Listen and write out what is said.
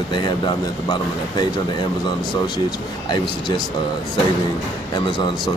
That they have down there at the bottom of that page under Amazon Associates. I even suggest saving Amazon Associates.